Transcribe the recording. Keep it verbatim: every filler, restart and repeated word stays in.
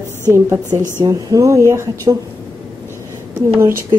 семь по Цельсию. Но я хочу немножечко.